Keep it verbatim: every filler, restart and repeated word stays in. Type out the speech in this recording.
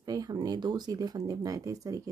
पे हमने दो सीधे फंदे बनाए थे इस तरीके।